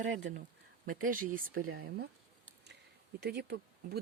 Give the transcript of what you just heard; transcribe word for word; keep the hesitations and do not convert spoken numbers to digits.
Середину ми теж її спиляємо. І тоді буде.